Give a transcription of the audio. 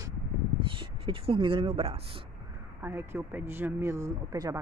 Cheio de formiga no meu braço. Aí aqui o pé de jamelão, o pé de abacate.